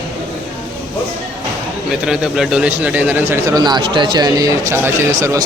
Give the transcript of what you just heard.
मित्रांनो, इथं ब्लड डोनेशनसाठी येणाऱ्यांसाठी सर्व नाश्त्याचे आणि चहाचे सर्व.